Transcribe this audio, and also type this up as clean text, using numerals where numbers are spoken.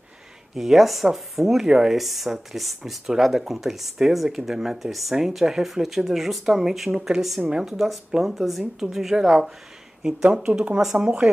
E essa fúria, essa misturada com tristeza que Deméter sente, é refletida justamente no crescimento das plantas em tudo em geral. Então tudo começa a morrer.